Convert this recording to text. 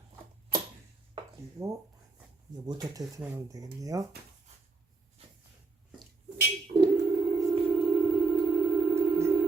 그리고 이제 모터 테스트만 하면 되겠네요. 네.